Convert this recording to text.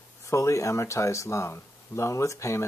Fully amortized loan. Loan with payment.